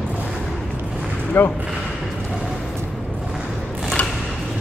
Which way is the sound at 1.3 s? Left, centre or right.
Left.